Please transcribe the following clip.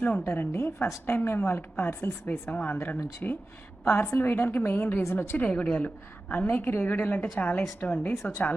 ఉంటారండి. First time మేము వాళ్ళకి పార్సిల్స్ వేసాం ఆంధ్ర నుంచి. పార్సిల్ వేయడానికి మెయిన్ రీజన్ వచ్చి రేగుడియాలు. అన్నయ్యకి రేగుడియాలు అంటే చాలా ఇష్టం అండి. సో చాలా